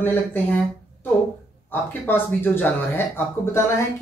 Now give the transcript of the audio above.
लगते हैं। तो आपके पास भी जो जानवर है आपको बताना है।